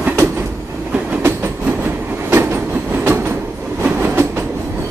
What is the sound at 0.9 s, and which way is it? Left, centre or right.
Train, right.